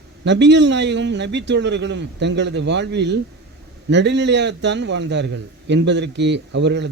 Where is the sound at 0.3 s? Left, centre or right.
Right.